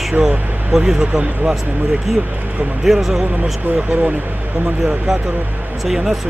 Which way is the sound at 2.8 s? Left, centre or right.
Centre.